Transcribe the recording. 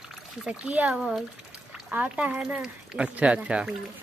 किया वो आटा है ना। अच्छा।